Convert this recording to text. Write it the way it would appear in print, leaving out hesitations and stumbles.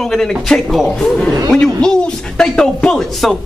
Longer than a kickoff. When you lose, they throw bullets. So.